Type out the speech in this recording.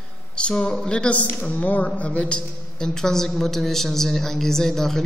So let us more a bit intrinsic motivations، یعنی انگیزه داخلی.